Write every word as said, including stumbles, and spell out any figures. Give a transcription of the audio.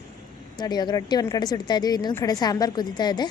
ನೋಡಿ, ಇವಾಗ ರೊಟ್ಟಿ ಒಂದು ಕಡೆ ಸುಡ್ತಾ ಇದ್ದೀವಿ, ಇನ್ನೊಂದು ಕಡೆ ಸಾಂಬಾರು ಕುದೀತಾ ಇದೆ.